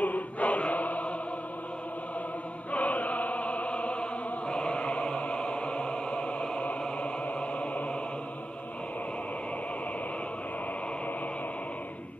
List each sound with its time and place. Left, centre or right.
0.0 s choir: left
2.7 s choir: left
7.0 s music: left